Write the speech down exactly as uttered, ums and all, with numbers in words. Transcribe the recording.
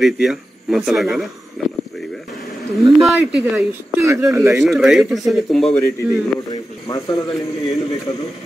ರೀತಿಯ ಮಸಾಲಗಳು ನಮ್ಮ ಹತ್ರ ಇವೆ. ತುಂಬಾ ಇಟ್ಟಿದ್ದೀರಾ, ಎಷ್ಟು ಇದ್ರಲ್ಲಿ. ಅಲ್ಲ, ಇನ್ನು ಡ್ರೈ ಫ್ರೂಟ್ಸ್ ಅಲ್ಲಿ ತುಂಬಾ ವೆರೈಟಿ ಇದೆ. ಇನ್ನು ಡ್ರೈ ಫ್ರೂಟ್ಸ್ ಮಸಾಲದಲ್ಲಿ ನಿಮಗೆ ಏನು ಬೇಕಾದ್ರೂ.